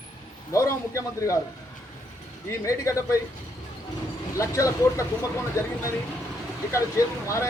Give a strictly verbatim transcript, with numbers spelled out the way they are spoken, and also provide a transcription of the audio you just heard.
గౌరవ ముఖ్యమంత్రి గారు, ఈ మేడిగడ్డపై లక్షల కోట్ల కుంభకోణం జరిగిందని, ఇక్కడ చేతులు మారాయి.